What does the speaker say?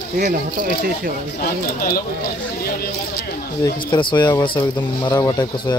ठीक है ना, फोटो ऐसे ऐसे हो। ये किस तरह सोया हुआ सब, एकदम मरा हुआ टाइप का सोया।